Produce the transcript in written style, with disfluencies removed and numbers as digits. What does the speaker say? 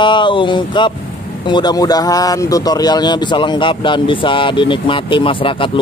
Ungkap. Mudah-mudahan tutorialnya bisa lengkap dan bisa dinikmati masyarakat.